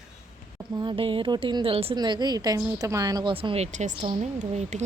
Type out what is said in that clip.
మా day routine తెలిసిందే, ఈ టైం అయితే మా ఆయన కోసం వెయిట్ చేస్తాను. ఇంక వెయిటింగ్.